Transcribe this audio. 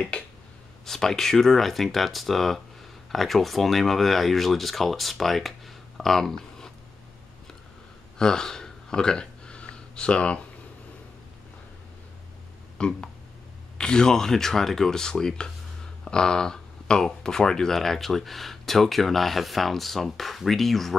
Spike Shooter. I think that's the actual full name of it. I usually just call it Spike. Okay, so I'm gonna try to go to sleep. Oh, before I do that, actually, Tokyo and I have found some pretty